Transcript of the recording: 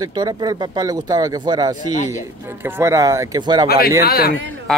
Protectora, pero al papá le gustaba que fuera así, que fuera valiente.